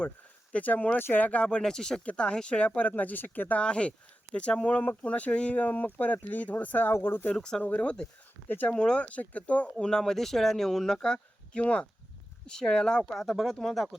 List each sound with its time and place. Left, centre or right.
0.5 s speech: left
1.3 s speech: left
3.6 s speech: left
7.3 s speech: centre
7.6 s speech: left
8.6 s speech: centre
9.0 s speech: left
9.8 s speech: centre
12.5 s speech: centre
13.1 s speech: centre